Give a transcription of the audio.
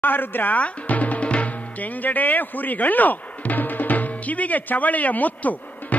ರುದ್ರ, ಕೆಂಜಡೆ ಹುರಿಗಣ್ಣು, ಕಿವಿಗೆ ಚವಳಿಯ ಮುತ್ತು.